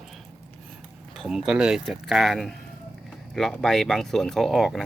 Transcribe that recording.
ผมก็เลยจัดการ เลาะใบบางส่วนเขาออกนะ